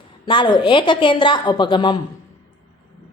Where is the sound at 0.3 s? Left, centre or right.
Centre.